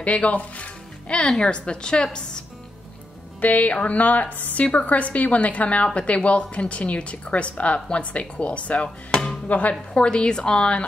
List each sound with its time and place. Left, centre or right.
0.0 s a woman's voice: left
3.3 s music: left
4.6 s speech: left
8.8 s speech: centre
9.5 s speech: left